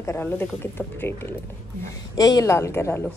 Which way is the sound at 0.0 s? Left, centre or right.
Centre.